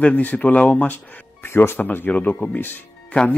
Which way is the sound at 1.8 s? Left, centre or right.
Left.